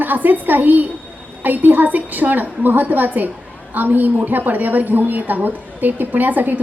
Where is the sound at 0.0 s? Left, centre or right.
Right.